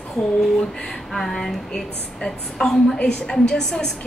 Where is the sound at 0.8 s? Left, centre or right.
Centre.